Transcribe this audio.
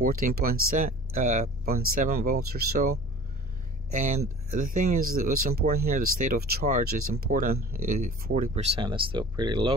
14.7 volts or so. And the thing is that what's important here, the state of charge is important. 40%, that's still pretty low.